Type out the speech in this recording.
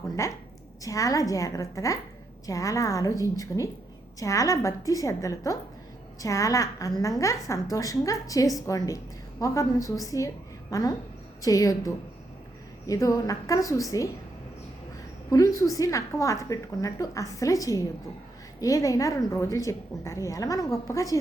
కాకుండా చాలా జాగ్రత్తగా, చాలా ఆలోచించుకుని, చాలా భక్తి శ్రద్ధలతో, చాలా అందంగా, సంతోషంగా చేసుకోండి. ఒకరిని చూసి మనం చేయొద్దు. ఏదో నక్కను చూసి, పులిని చూసి నక్క వాత పెట్టుకున్నట్టు అస్సలే చేయొద్దు. ఏదైనా 2 రోజులు చెప్పుకుంటారు. ఎలా మనం గొప్పగా.